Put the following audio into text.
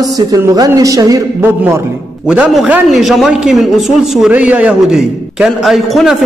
قصة المغني الشهير بوب مارلي، وده مغني جامايكي من أصول سورية يهودية، كان أيقونة في.